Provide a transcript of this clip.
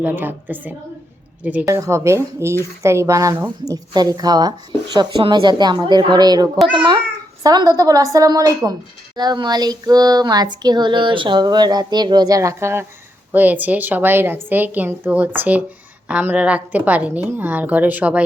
ঢাকতেছে। হবে এই ইফতারি বানানো, ইফতারি খাওয়া সব সময় যাতে আমাদের ঘরে এরকম। তোমা সালাম দত্ত বলো, আসসালামু আলাইকুম। আসসালামু আলাইকুম। আজকে হলো সবার রাতের রোজা রাখা হয়েছে, সবাই রাখছে, কিন্তু হচ্ছে আমরা রাখতে পারিনি। আর ঘরের সবাই।